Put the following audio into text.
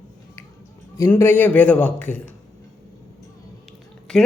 இன்றைய வேதவாக்கு.